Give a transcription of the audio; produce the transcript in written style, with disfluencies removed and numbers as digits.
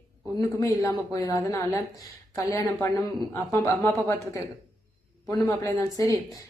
ஒன்றுக்குமே இல்லாமல் போயிடும். அதனால கல்யாணம் பண்ணும் அம்மா அப்பா பார்த்துருக்க பொண்ணு மாப்பிள்ளை இருந்தாலும் சரி,